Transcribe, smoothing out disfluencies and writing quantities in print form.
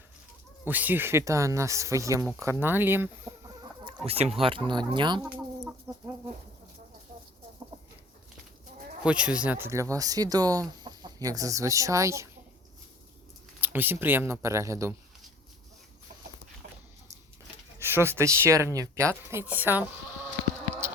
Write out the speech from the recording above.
Усіх вітаю на своєму каналі. Усім гарного дня. Хочу зняти для вас відео, як зазвичай. Усім приємного перегляду. 6 червня, п'ятниця.